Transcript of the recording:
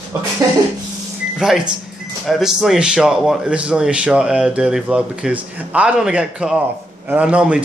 Okay. Right. This is only a short one. This is only a short daily vlog because I don't want to get cut off, and I normally